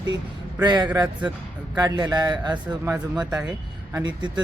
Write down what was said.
प्रयागराजचं काढलेलं आहे असं माझं मत आहे आणि तिथं.